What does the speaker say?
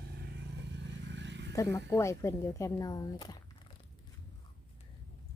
ต้นมะกล้วยเพิ่นอยู่แคมป์นองนี่กะ